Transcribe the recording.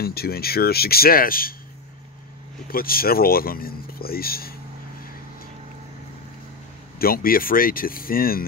To ensure success, we put several of them in place. Don't be afraid to thin.